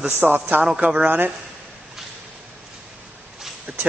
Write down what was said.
The soft tonneau cover on it.